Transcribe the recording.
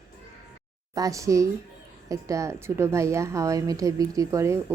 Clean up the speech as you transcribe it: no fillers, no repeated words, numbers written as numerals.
পাশেই একটা ছোট ভাইয়া হাওয়াই মিঠাই বিক্রি করে।